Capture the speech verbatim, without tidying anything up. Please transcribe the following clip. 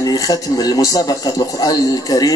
ختم المسابقة القرآن الكريم.